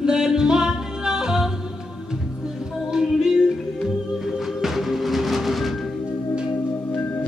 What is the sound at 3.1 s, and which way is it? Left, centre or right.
Music, centre.